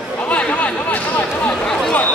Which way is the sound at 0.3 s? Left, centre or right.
Left.